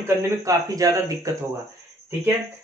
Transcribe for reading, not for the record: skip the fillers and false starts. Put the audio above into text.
करने में काफी ज्यादा दिक्कत होगा, ठीक है।